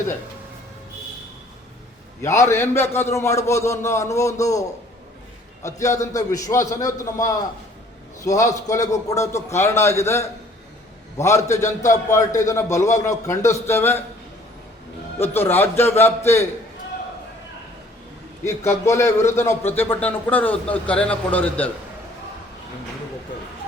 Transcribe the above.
ಇದೆ. ಯಾರು ಏನು ಬೇಕಾದರೂ ಮಾಡ್ಬೋದು ಅನ್ನುವ ಒಂದು ಅತಿಯಾದಂಥ ವಿಶ್ವಾಸನೇ ಇವತ್ತು ನಮ್ಮ ಸುಹಾಸ್ ಕೊಲೆಗೂ ಕೂಡ ಇವತ್ತು ಕಾರಣ ಆಗಿದೆ. ಭಾರತೀಯ ಜನತಾ ಪಾರ್ಟಿ ಇದನ್ನು ಬಲವಾಗಿ ನಾವು ಖಂಡಿಸ್ತೇವೆ. ಇವತ್ತು ರಾಜ್ಯ ವ್ಯಾಪ್ತಿ ಈ ಕಗ್ಗೊಲೆ ವಿರುದ್ಧ ನಾವು ಪ್ರತಿಭಟನೆಯನ್ನು ಕೂಡ ಇವತ್ತು ನಾವು ಕರೆಯನ್ನು ಕೊಡೋರಿದ್ದೇವೆ.